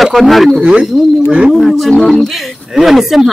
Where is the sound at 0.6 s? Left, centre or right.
Centre.